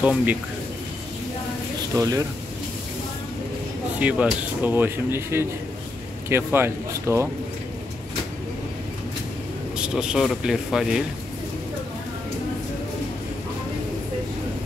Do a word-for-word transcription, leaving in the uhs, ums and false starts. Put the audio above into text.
Томбик сто лир, сибас сто восемьдесят, кефаль сто, сто сорок лир форель.